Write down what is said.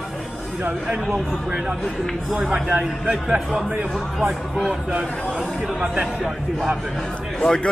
You know, anyone could win. I'm just going to enjoy my day. No pressure on me. I've won it twice before, so I'll just give it my best shot and see what happens. Well, good.